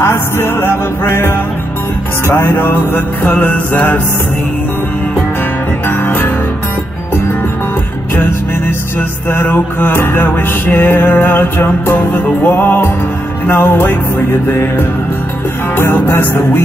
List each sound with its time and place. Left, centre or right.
0.0 s music: left
5.9 s music: left
9.3 s music: left